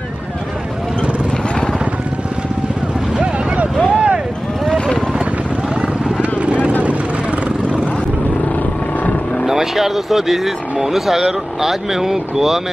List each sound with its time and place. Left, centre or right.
3.9 s vehicle: right
6.3 s vehicle: right
9.5 s speech: centre